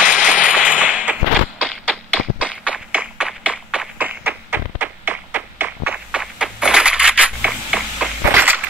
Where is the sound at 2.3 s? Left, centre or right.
Right.